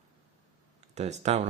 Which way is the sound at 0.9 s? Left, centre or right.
Right.